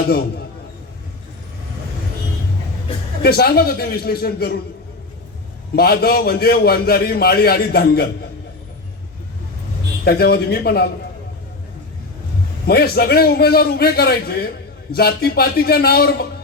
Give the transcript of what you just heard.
माधव. ते सांगत होते विश्लेषण करून, माधव म्हणजे वंजारी, माळी आणि धनगर. त्याच्यामध्ये मी पण आलो. मग हे सगळे उमेदवार उभे करायचे जातीपातीच्या नावावर.